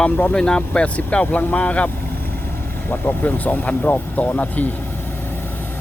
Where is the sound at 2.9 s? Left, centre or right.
Left.